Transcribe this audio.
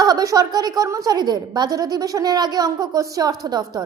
হবে সরকারি কর্মচারীদের। বাজেট অধিবেশনের আগে অঙ্ক কষছে অর্থ দফতর।